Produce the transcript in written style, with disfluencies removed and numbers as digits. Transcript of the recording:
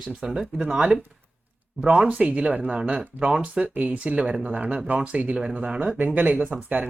ഉണ്ട്. ഇത് നാലും ബ്രോൺസ് ഏജിൽ വരുന്നതാണ്. ബ്രോൺസ് ഏജിൽ വരുന്നതാണ്. ബ്രോൺസ് ഏജിൽ വരുന്നതാണ് വെങ്കലയുഗ സംസ്കാരങ്ങൾ.